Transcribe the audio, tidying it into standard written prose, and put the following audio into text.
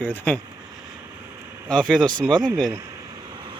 Gördüm. Afiyet olsun balım benim.